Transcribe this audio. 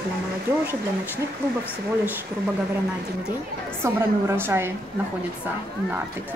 Для молодежи, для ночных клубов всего лишь, грубо говоря, на один день. Собранный урожай находится на таких